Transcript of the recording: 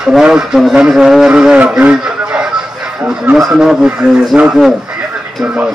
Palabras que nos vamos a ver arriba del ring. Y pues más que nada, pues les deseo que nos